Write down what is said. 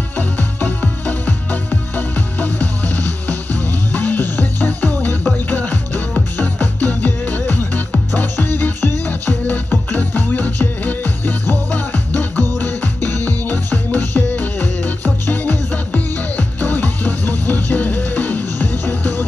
Życie to nie bajka, dobrze o tym wiem. Fałszywi przyjaciele poklepują cię, więc głowa do góry i nie przejmuj się. Co cię nie zabije, to jutro wzmocni cię. Życie to